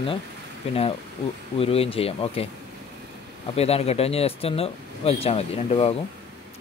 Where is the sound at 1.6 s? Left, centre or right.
Left.